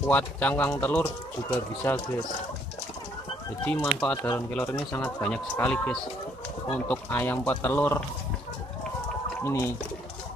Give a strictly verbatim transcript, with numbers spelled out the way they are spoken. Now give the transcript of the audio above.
Kuat cangkang telur juga bisa guys. Jadi manfaat daun kelor ini sangat banyak sekali guys untuk ayam petelur ini.